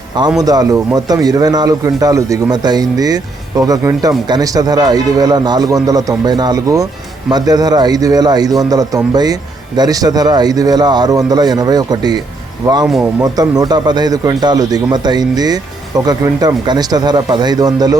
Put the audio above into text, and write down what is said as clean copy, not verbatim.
ఆముదాలు మొత్తం 24 క్వింటాలు దిగుమతి అయింది. ఒక క్వింటం కనిష్ట ధర 5,494, మధ్య ధర 5,590, గరిష్ట ధర 5,681. వాము మొత్తం 115 క్వింటాలు దిగుమతి అయింది. ఒక క్వింటం కనిష్ట ధర 1,500.